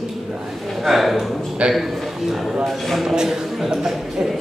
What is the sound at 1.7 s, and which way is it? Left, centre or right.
A man's voice, centre.